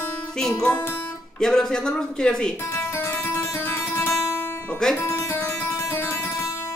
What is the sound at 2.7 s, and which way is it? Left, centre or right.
Music, left.